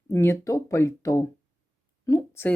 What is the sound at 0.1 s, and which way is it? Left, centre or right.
Speech, left.